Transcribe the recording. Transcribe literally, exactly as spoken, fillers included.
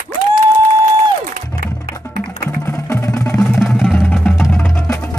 (no speech)